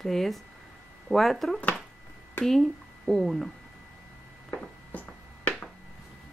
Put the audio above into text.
3, 4 y 1.